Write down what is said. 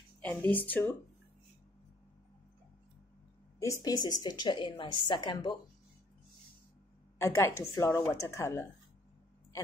And these two. This piece is featured in my second book, A Guide to Floral Watercolor. And